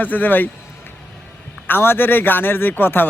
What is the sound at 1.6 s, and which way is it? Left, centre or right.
Speech, left.